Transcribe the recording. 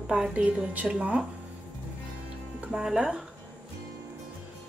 பேட்டி இது வச்சிடலாம். இதுக்கு மேலே.